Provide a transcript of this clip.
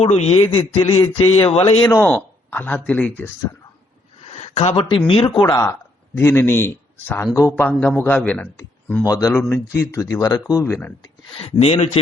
ఏది తెలియచేయవలయనో అలా తెలియచేస్తాను. కాబట్టి మీరు కూడా దీనిని సాంగోపాంగముగా వినండి, మొదలు నుంచి తుది వరకు వినండి. నేను.